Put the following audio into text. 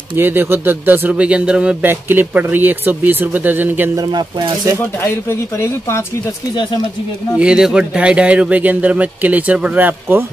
ये देखो 10-10 रुपए के अंदर में बैक क्लिप पड़ रही है, 120 रुपए दर्जन के अंदर में आपको यहाँ से। देखो 2.5 रुपए की पड़ेगी, 5 की 10 की जैसा मर्जी देखना। ये देखो 2.5-2.5 रुपए के अंदर में क्लेचर पड़ रहा है आपको।